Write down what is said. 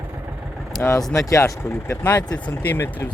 З натяжкою 15 см.